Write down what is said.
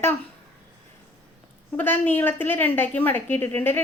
കേട്ടോ. അപ്പോൾ ഇതാ നീളത്തിൽ രണ്ടാക്കി മടക്കിയിട്ടിട്ടുണ്ട്.